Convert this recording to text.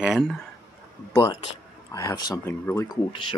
But I have something really cool to show.